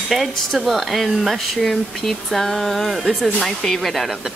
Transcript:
Vegetable and mushroom pizza. This is my favorite out of the